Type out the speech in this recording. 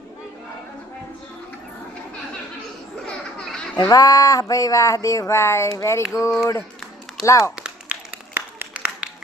વાહ ભાઈ વાહ દેવભાઈ, વેરી ગુડ. લાવો.